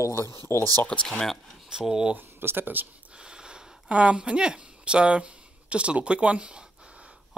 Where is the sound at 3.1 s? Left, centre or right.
Right.